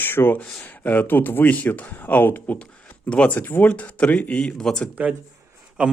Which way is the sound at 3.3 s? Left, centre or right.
Left.